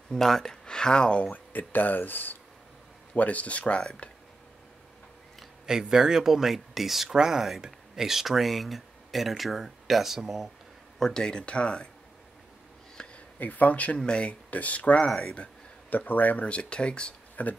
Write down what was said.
Not how it does what is described. A variable may describe a string, integer, decimal, or date and time. A function may describe the parameters it takes and the